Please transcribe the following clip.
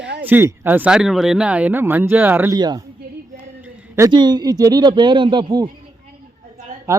C அது sorry நண்பர், என்ன என்ன மஞ்சள் அரளியா? ஏச்சி, ഈ ചെടിയുടെ പേരെന്താ? പൂ.